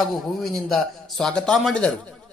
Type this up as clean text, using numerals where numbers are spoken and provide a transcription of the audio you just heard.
ಹಾಗೂ ಹೂವಿನಿಂದ ಸ್ವಾಗತ ಮಾಡಿದರು.